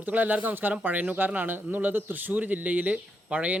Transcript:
സുഹൃത്തുക്കളെ എല്ലാവർക്കും നമസ്കാരം. പഴയന്നൂക്കാരനാണ്. എന്നുള്ളത് തൃശ്ശൂർ ജില്ലയിൽ.